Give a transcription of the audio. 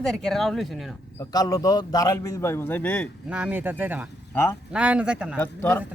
কেরে রাউল লইছুন না। কালো তো দাঁড়াল বিল পাইব, যাইবে? না, আমি এটা যাইতাম না। হ্যাঁ? না, না যাইতাম না। তোর।